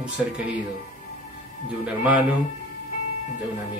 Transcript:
Un ser querido, de un hermano, de un amigo.